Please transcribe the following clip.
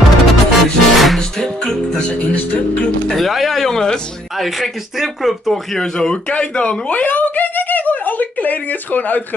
In de stripclub, we zijn in de stripclub. Ja, jongens. Ay, gekke stripclub toch hier zo. Kijk dan. Wow, kijk, kijk, kijk. Alle kleding is gewoon uitgeleid.